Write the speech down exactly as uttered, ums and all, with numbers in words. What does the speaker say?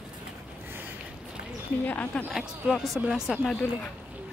Mia akan explore sebelah sana dulu.